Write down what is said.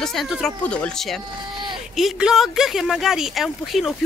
Lo sento troppo dolce. Il Glogg, che magari è un pochino più